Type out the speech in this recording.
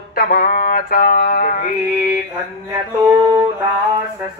पुरुषोत्तमाचा. जगी धन्य तो दास.